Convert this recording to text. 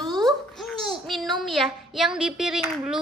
Ini. Minum ya, yang di piring blue.